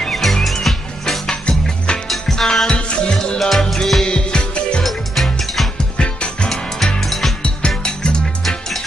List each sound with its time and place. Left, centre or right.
0.1 s music: centre
1.3 s music: left
2.3 s music: centre
3.3 s music: centre
4.0 s music: left
4.8 s music: centre
5.9 s music: left
7.0 s music: centre
7.4 s music: left
8.5 s music: centre